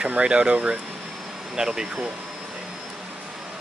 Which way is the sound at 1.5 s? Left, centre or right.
Centre.